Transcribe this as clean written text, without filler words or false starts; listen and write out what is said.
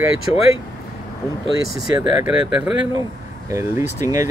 HOA, .17 acre de terreno. El listing.